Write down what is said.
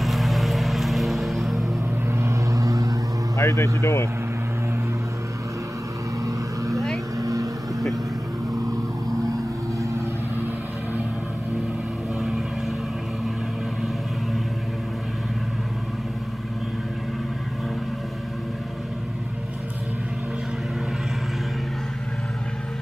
How you think she doing? Good.